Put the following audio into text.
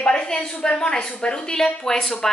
Me parecen súper monas y súper útiles, pues eso,